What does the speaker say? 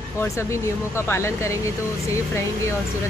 और सभी नियमों का पालन करेंगे तो सेफ रहेंगे और सुरक्षित।